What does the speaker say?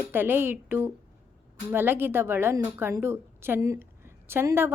ತಲೆಯಿಟ್ಟು ಮಲಗಿದವಳನ್ನು ಕಂಡು.